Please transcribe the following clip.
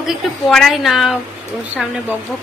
ওকে একটু পড়াই না, ওর সামনে বক বক।